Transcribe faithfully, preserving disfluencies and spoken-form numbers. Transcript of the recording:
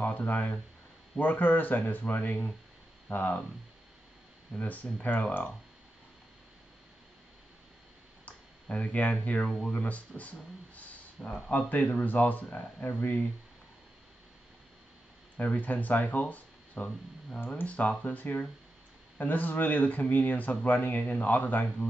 AUTODYN workers, and it's running um, in this in parallel. And again, here we're gonna uh, update the results every every ten cycles. So uh, let me stop this here. And this is really the convenience of running it in the AUTODYN G U I.